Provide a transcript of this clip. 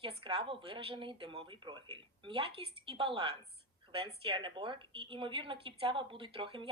Яскраво виражений димовий профіль. М'якість і баланс. Хвен Стєрнеборг і, ймовірно, Кіптява будуть трохи.